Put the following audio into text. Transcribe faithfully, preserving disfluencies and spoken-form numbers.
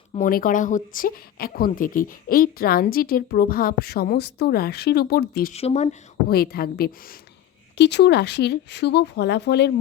মনে করা হচ্ছে এখন থেকেই। এই ট্রানজিটের প্রভাব সমস্ত রাশির উপর দৃশ্যমান হয়ে থাকবে। কিছু রাশির শুভ ফলাফলের।